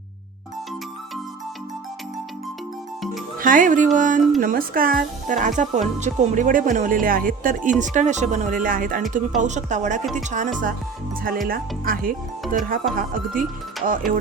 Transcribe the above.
Hi everyone, नमस्कार. तर आज आपण जे कोंबडी वडे बनवलेले आहेत तर इन्स्टंट असे बनवलेले आहेत आणि तुम्ही पाहू शकता वडा किती छान असा झालेला आहे. तर हा पहा, अगदी एवढा.